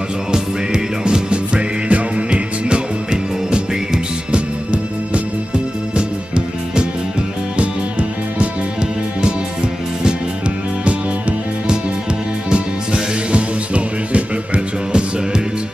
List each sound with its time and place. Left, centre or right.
0.3 s music: centre
12.4 s music: centre